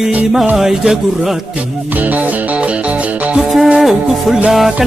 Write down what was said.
Diimaa ija gurraatti. Gufuu gufullaa.